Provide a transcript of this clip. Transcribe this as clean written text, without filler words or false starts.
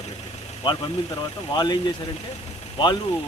వాళ్ళు పంపిన తర్వాత వాళ్ళు ఏం చేశారంటే వాళ్ళు